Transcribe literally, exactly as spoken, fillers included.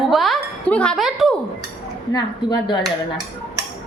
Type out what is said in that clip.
বাবা, তুমি খাবে একটু? না, দুবার দেওয়া যাবে না।